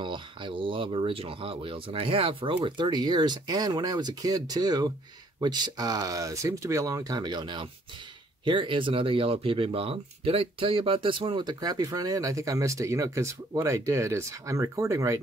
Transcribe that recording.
I love original Hot Wheels, and I have for over 30 years, and when I was a kid too, which seems to be a long time ago now. Here is another yellow peeping bomb. Did I tell you about this one with the crappy front end? I think I missed it, you know, because what I did is I'm recording right